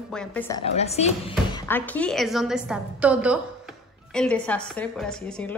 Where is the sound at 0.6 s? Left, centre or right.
Centre.